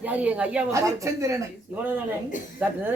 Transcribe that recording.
யார் எங்க ஐயா? ஹரிச்சந்திரனை. இவ்வளவுதானே? சற்று.